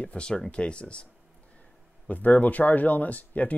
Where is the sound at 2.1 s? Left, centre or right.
Left.